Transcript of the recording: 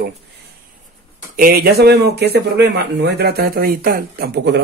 Ya sabemos que este problema no es de la tarjeta digital, tampoco de la